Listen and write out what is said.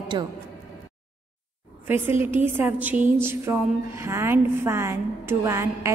Facilities have changed from hand fan to an